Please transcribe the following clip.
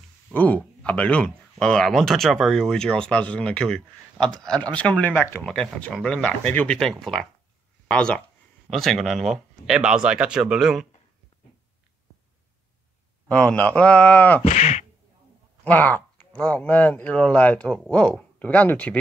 Ooh, a balloon. Well, I won't touch up for you, Luigi, or else Bowser's gonna kill you. I'm just gonna balloon back to him, okay? I'm just gonna balloon back. Maybe you'll be thankful for that. Bowser. This ain't gonna end well. Hey, Bowser, I got you a balloon. Oh, no. Ah! Ah! Oh, man, you're light. Oh, whoa. Do we got a new TV?